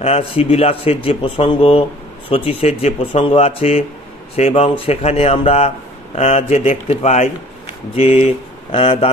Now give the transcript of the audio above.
শ্রীবিলাসের যে প্রসঙ্গ, শচীশের যে প্রসঙ্গ আছে, এবং সেখানে আমরা যে দেখতে পাই যে।